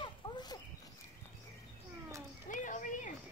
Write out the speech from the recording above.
Over here. Over here.